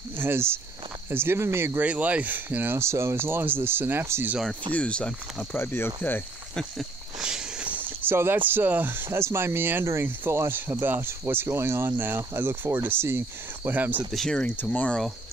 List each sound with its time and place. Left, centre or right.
0.2 s speech: right
1.8 s speech: centre
4.7 s speech: centre
5.6 s speech: left
7.2 s walk: centre
7.7 s speech: right
14.1 s speech: centre